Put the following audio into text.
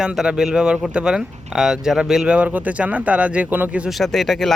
চান তারা বেল ব্যবহার করতে পারেন, আর যারা বেল ব্যবহার করতে চান না তারা যে কোনো কিছুর সাথে এটাকে।